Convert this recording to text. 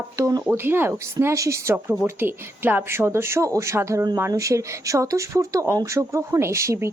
প্রাক্তন অধিনায়ক স্নেহাশিস চক্রবর্তী। ক্লাব সদস্য ও সাধারণ মানুষের স্বতঃস্ফূর্ত অংশগ্রহণে শিবির।